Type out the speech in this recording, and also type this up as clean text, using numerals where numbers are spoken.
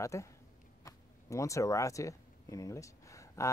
Monserrate in English.